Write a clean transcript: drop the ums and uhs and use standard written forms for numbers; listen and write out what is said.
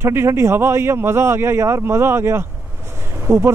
ठंडी ठंडी हवा आई है, मज़ा आ गया यार, मज़ा आ गया। ऊपर।